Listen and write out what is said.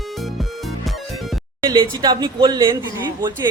লেচিটা আপনি করলেন দিদি, বলছি।